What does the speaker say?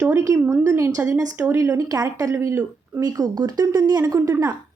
స్టోరీకి ముందు నేను చదివిన స్టోరీలోని క్యారెక్టర్లు వీళ్ళు. మీకు గుర్తుంటుంది అనుకుంటున్నా.